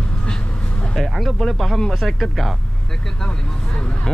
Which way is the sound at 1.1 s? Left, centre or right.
Centre.